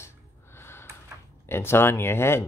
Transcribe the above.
It's on your head.